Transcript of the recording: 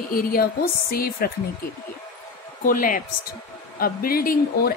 Area को safe रखने के लिए। Collapsed, a building और